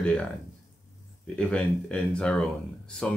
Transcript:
And the event ends around some.